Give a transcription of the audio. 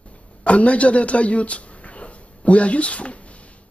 And Niger Delta youth, we are useful.